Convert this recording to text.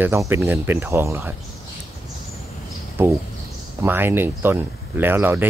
จะต้องเป็นเงินเป็นทองหรอกครับ ปลูก ไม้หนึ่งต้นแล้วเราได้